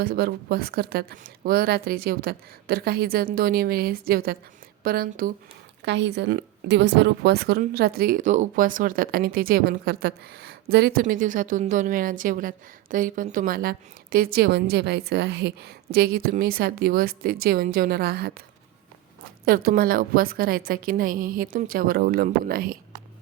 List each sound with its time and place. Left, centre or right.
0.0 s a woman's voice: right
19.5 s a woman's voice: right